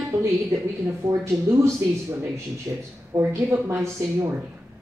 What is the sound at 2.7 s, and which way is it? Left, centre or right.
Speech, right.